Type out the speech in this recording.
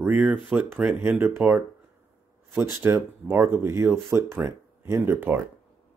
Rear footprint, hinder part, footstep, mark of a heel, footprint, hinder part.